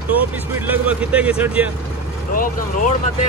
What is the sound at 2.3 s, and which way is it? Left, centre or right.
Speech, left.